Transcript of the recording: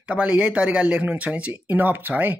तपाईँले यही तरिकाले लेख्नुहुन्छ भने चाहिँ इनफ छ है।